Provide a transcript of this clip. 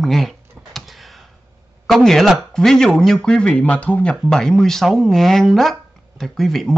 Ngàn. Có nghĩa là ví dụ như quý vị mà thu nhập 76 ngàn đó thì quý vị.